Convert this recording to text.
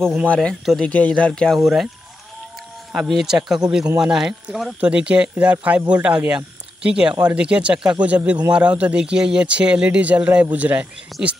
को घुमा रहे हैं तो देखिए इधर क्या हो रहा है। अब ये चक्का को भी घुमाना है तो देखिए इधर 5 वोल्ट आ गया, ठीक है। और देखिए चक्का को जब भी घुमा रहा हूँ तो देखिए ये 6 LED जल रहा है, बुझ रहा है। इस।